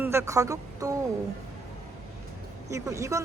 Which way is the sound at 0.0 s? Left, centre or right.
Centre.